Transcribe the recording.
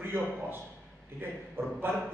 Free of cost, ठीक है। और पर।